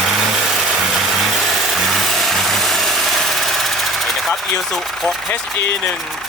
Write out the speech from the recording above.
นี่นะครับ Isuzu 6 HE 1